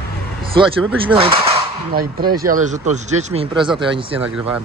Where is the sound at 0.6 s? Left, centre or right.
Centre.